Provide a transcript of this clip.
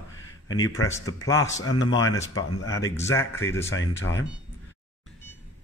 And you press the plus and the minus button at exactly the same time.